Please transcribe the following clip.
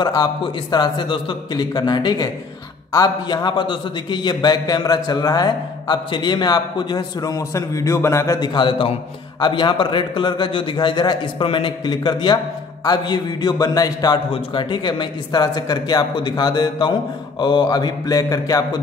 पर आपको इस तरह से दोस्तों क्लिक करना है, ठीक है। अब यहाँ पर दोस्तों देखिए ये बैक कैमरा चल रहा है। अब चलिए मैं आपको जो है slow motion video बनाकर दिखा देता हूँ। अब यहाँ पर रेड कलर का जो दिखाई दे रहा है इस पर मैंने क्लिक कर दिया। अब ये वीडियो बनना स्टार्ट हो चुका है, ठीक है। मैं इस तरह से करके आपको दिखा देता हूँ और अभी प्ले करके आपको।